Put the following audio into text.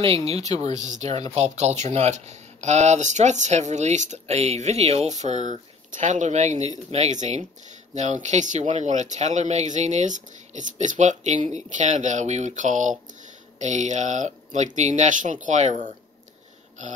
Morning, YouTubers. This is Darren the Pulp Culture Nut. The Struts have released a video for Tatler Magazine. Now, in case you're wondering what a Tatler magazine is, it's what in Canada we would call a like the National Enquirer.